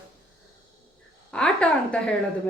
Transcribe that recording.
ಆಟ ಅಂತ ಹೇಳೋದು.